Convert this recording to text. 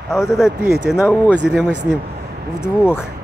А вот это Петя, на озере мы с ним вдвох.